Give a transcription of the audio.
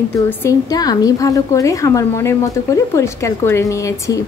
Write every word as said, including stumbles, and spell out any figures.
কিন্তু সিঙ্কটা আমি ভালো করে আমার মনের মতো করে পরিষ্কার করে নিয়েছি।